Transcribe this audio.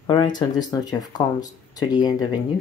Alright, on this note, you have come to the end of a new.